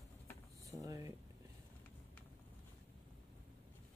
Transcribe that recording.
So.